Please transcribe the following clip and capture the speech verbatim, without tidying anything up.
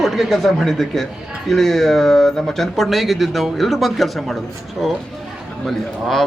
ಒಟ್ಟಿಗೆ ಕೆಲಸ ಮಾಡಿದ್ದಕ್ಕೆ ಇಲ್ಲಿ ಆ, ನಮ್ಮ ಚನ್ನಪಟ್ಟಣ ಹೇಗಿದ್ದಿದ್ದು ನಾವು ಎಲ್ಲರೂ ಬಂದು ಕೆಲಸ ಮಾಡೋದು. ಸೊ ನಮ್ಮಲ್ಲಿ ಯಾವ.